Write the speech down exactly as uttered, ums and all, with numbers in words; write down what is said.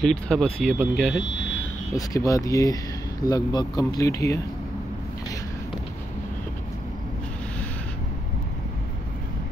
Complete था, बस ये बन गया है। उसके बाद ये लगभग कंप्लीट ही है।